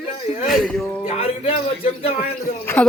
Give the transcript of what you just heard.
யாருக்கிட்டே செம்தா வாங்கிட்டு.